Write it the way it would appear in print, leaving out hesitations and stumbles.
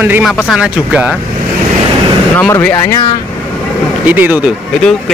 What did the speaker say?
Menerima pesanan juga. Nomor WA-nya itu.